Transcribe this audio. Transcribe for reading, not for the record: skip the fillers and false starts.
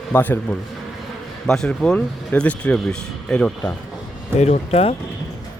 বাঁশেরপুল, বাঁশেরপুল registry office. এই রোডটা।